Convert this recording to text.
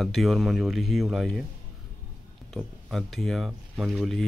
अद्धी और मंझोली ही उड़ाई है, तो अद्धी या मंझोली ही।